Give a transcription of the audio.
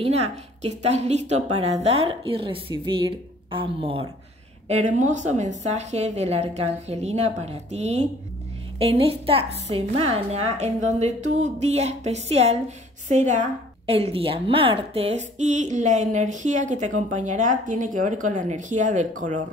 Que estás listo para dar y recibir amor. Hermoso mensaje de la Arcangelina para ti en esta semana en donde tu día especial será el día martes y la energía que te acompañará tiene que ver con la energía del color.